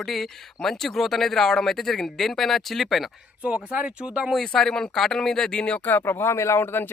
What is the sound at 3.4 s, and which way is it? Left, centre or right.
Speech, right.